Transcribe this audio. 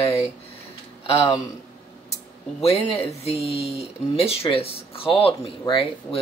When the mistress called me, right?